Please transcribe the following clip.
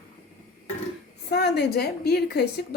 Sadece bir kaşık.